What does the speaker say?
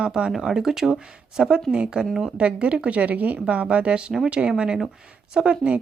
బాబాను అడుగుచూ సపత్నేకర్ను దగ్గరకు జరిగి బాబా దర్శనము చేయమనెను.